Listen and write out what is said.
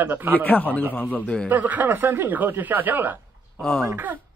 也看好那个房子了，对。但是看了3天以后就下架了。啊。一看。